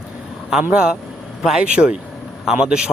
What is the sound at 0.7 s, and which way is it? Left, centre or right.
Speech, centre.